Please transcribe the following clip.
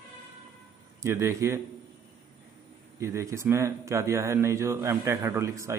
ये देखिए इसमें क्या दिया है, नई जो एमटेक हाइड्रोलिक्स आई।